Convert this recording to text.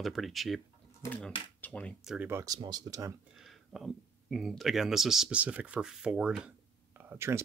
They're pretty cheap, 20, 30 bucks most of the time. And again, this is specific for Ford.